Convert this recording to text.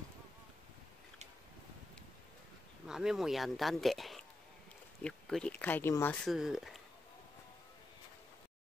雨も止んだんで、ゆっくり帰ります。